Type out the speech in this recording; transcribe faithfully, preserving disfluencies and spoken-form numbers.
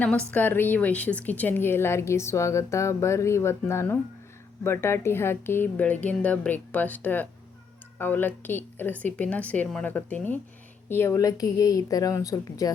ನಮಸ್ಕಾರ ರೀ, ವೈಶುಸ್ ಕಿಚನ್ಗೆ ಎಲ್ಲರಿಗೆ ಸ್ವಾಗತ. ಬರ್ರಿ, ಇವತ್ತು ನಾನು ಬಟಾಟಿ ಹಾಕಿ ಬೆಳಗಿಂದ ಬ್ರೇಕ್ಫಾಸ್ಟ್ ಅವಲಕ್ಕಿ ರೆಸಿಪಿನ ಶೇರ್ ಮಾಡಕತ್ತೀನಿ. ಈ ಅವಲಕ್ಕಿಗೆ ಈ ಥರ ಒಂದು ಸ್ವಲ್ಪ ಜಾಸ್ತಿ.